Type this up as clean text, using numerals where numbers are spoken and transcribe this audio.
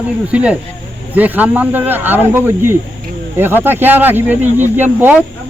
উছিলে যে হাম্মান আরম্ভ গইজ্জি, এ হতা খেয়াল রাখিবে দে, ইয়ান বউত।